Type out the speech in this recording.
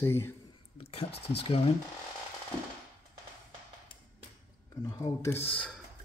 See the capstan's going. I'm going to hold this.